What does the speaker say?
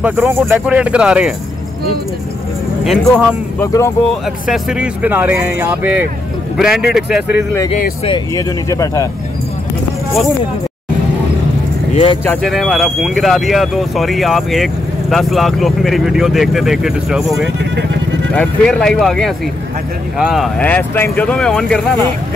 बकरों को डेकोरेट करा रहे हैं, इनको हम बकरों को एक्सेसरीज बना रहे हैं। यहाँ पे ब्रांडेड एक्सेसरीज ले गए इससे। ये जो नीचे बैठा है, ये एक चाचे ने हमारा फ़ोन गिरा दिया, तो सॉरी आप एक 10 लाख लोग मेरी वीडियो देखते देखते डिस्टर्ब हो गए। फिर लाइव आ गए ਅਸੀਂ। हाँ, इस टाइम जो मैं ऑन करना ना।